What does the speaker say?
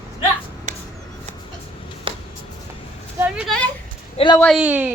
ના. ગરમી કરે. એટલે ભાઈ.